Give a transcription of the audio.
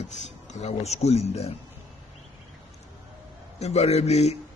Because I was schooling then. Invariably,